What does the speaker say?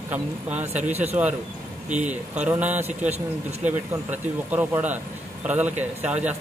మా సర్వీసెస్ వారు ఈ కరోనా సిచ్యువేషన్ దృష్టిలో పెట్టుకొని ప్రతి ఒక్కరూ కూడా ప్రజలకి సేవ చేస్తారు.